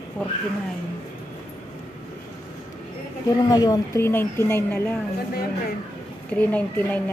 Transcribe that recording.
49. Pero ngayon, 399 na lang. 399 na.